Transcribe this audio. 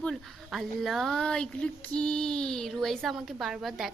বল আল্লাহ এগুলো কি? রুয়াইসা আমাকে বারবার।